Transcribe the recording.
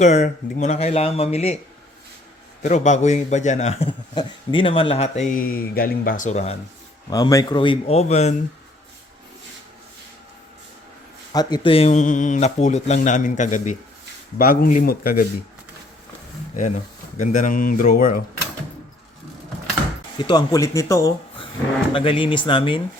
Hindi mo na kailangan mamili. Pero bago yung iba dyan ah. Hindi naman lahat ay galing basurahan. Mga microwave oven. At ito yung napulot lang namin kagabi. Bagong limot kagabi. Ayan oh. Ganda ng drawer oh. Ito ang kulit nito oh. Tagalinis namin.